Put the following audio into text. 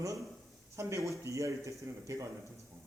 350도 이하일 때 쓰는 거 배관 완전 탐수 방법.